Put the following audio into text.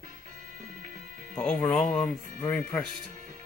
But overall, I'm very impressed.